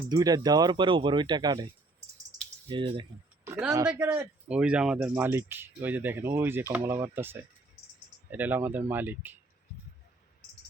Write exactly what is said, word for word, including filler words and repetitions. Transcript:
দুইটা দেওয়ার পরে উপর ওইটা কাটে। এই যে দেখেন, ওই যে আমাদের মালিক, ওই যে দেখেন, ওই যে কমলা বাড়তেছে, এটা হলো আমাদের মালিক।